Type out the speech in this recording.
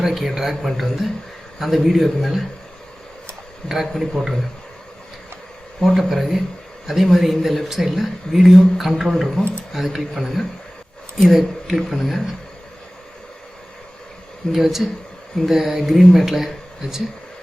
கீயை ட்ராக் பண்ணிட்டு வந்து அந்த வீடியோக்கு மேலே ட்ராக் பண்ணி போட்டுருங்க. போட்ட பிறகு அதே மாதிரி இந்த லெஃப்ட் சைடில் வீடியோ கண்ட்ரோல் இருக்கும், அதை கிளிக் பண்ணுங்கள். இதை கிளிக் பண்ணுங்கள். இங்கே வச்சு இந்த க்ரீன் மேட்டில் வச்சு.